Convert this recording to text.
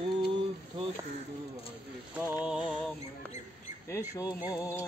যুদ্ধ শুরু আজ কম রে, এসো।